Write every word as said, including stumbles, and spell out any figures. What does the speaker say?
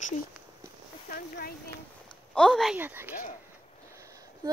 Tree. The sun's rising. Oh my god, look.